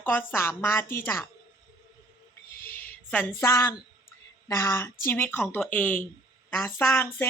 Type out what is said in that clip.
ก็สามารถที่จะ สรรสร้าง นะคะชีวิตของตัวเองนะสร้างเส้น